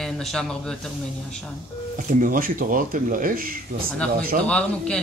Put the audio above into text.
נשם הרבה יותר ממני עשן. אתם ממש התעוררתם לאש? אנחנו התעוררנו, כן.